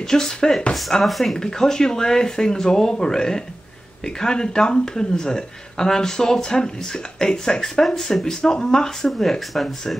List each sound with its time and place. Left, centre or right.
0.1 s speech: centre